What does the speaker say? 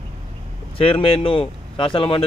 చైర్మన్ను శాసన మండలి.